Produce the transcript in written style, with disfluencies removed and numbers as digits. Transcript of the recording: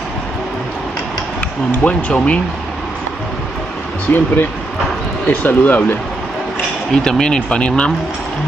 Un buen chow mein siempre es saludable. Y también el paneer naan.